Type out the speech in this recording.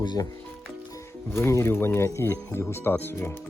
Друзі, вимірювання і дегустацію.